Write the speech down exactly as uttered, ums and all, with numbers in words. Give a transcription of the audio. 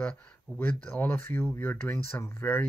With all of you, we are doing some very